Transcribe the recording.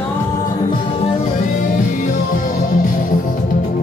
On my radio.